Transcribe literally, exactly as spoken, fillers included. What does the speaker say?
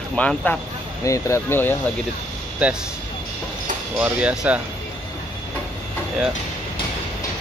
Mantap. Nih treadmill ya, lagi dites. Luar biasa. Ya.